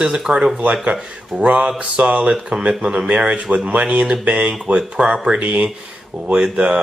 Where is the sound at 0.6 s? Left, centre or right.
Right.